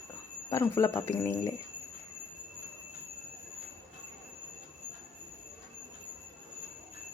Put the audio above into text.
பாருங்கள், ஃபுல்லாக பார்ப்பீங்க நீங்களே.